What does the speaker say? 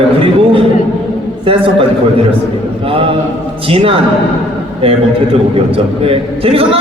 그리고 Sad Song까지 보여드렸습니다. 지난 앨범 타이틀곡이었죠. 네. 재밌었나요?